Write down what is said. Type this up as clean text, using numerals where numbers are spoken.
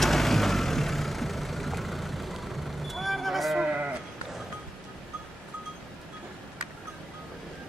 Guarda lassù.